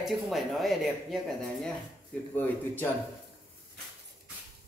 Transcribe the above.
Chứ không phải nói là đẹp nhé cả nhà nhé. Tuyệt vời, tuyệt trần.